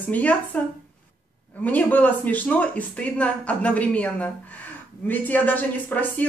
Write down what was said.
Смеяться. Мне было смешно и стыдно одновременно. Ведь я даже не спросила.